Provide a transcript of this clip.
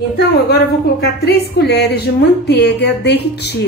Então, agora eu vou colocar 3 colheres de manteiga derretida.